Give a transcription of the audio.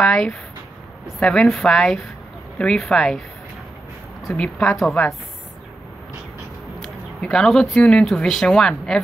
57535 to be part of us. You can also tune in to Vision One.